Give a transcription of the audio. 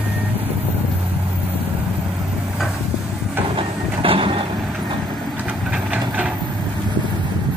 (no speech)